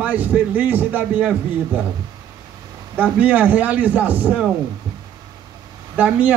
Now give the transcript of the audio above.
Mais felizes da minha vida, da minha realização, da minha.